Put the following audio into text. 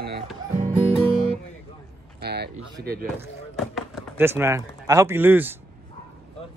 No. Alright, you should get dressed. This man. I hope you lose.